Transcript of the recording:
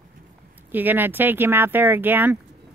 You gonna take him out there again?